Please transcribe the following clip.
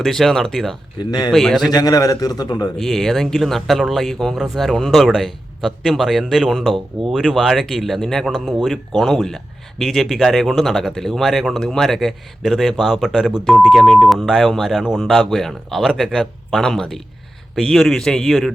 പ്രതിഷേധം നടത്തിയതാ. പിന്നെ ഇപ്പൊ മനുഷ്യച്ചങ്ങല വരെ തീർത്തിട്ടുണ്ട് അവര്. ഈ ഏതെങ്കിലും നട്ടലുള്ള ഈ കോൺഗ്രസ്സുകാരുണ്ടോ ഇവിടെ? സത്യം പറ, എന്തേലും ഉണ്ടോ? ഒരു വാഴയ്ക്കില്ല. നിന്നെ കൊണ്ടൊന്നും ഒരു ഗുണവുമില്ല. BJPക്കാരെ കൊണ്ട് നടക്കത്തില്ല. ഇവന്മാരെ കൊണ്ട്, ഇവന്മാരൊക്കെ വെറുതെ പാവപ്പെട്ടവരെ ബുദ്ധിമുട്ടിക്കാൻ വേണ്ടി ഉണ്ടായവന്മാരാണ്, ഉണ്ടാക്കുകയാണ്. അവർക്കൊക്കെ പണം മതി. ഇപ്പം ഈ ഒരു വിഷയം, ഈ ഒരു